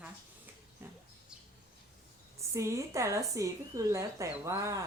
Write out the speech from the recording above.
สีแต่ละสีก็คือแล้วแต่ว่า